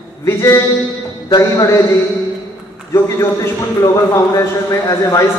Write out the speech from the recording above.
विजय दहीवड़े जी, जो कि Jyotishpur global foundation में as a vice